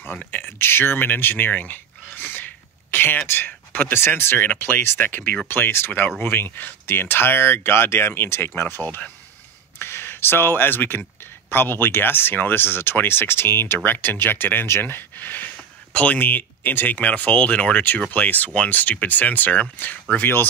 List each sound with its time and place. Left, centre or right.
0.3 s speech: left
8.8 s speech: left
9.8 s speech: left